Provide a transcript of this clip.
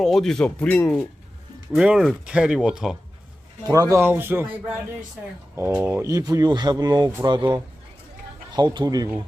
어디서 bring, where carry water? Brother house? My brother, sir. If you have no brother, how to live?